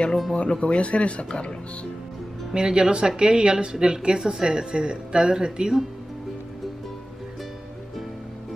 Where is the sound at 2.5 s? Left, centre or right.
Centre.